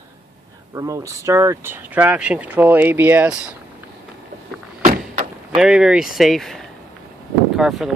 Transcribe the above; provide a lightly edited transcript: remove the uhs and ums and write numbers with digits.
Remote start, traction control, ABS. Very, very safe car for the